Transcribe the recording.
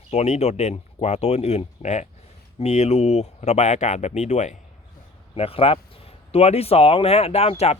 ตัวนี้โดดเด่นกว่าตัวอื่นๆนะฮะ มีรูระบายอากาศแบบนี้ด้วย นะครับ ตัวที่2นะฮะด้ามจับ